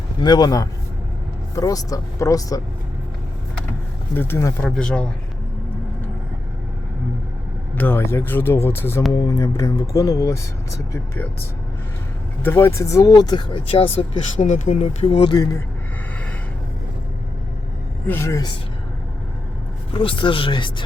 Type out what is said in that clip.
Не вона. Просто, просто дитина пробіжала. Да, як же довго це замовлення, блін, виконувалось, це піпець. 20 злотих, а часу пішло, напевно, півгодини. Жесть. Просто жесть.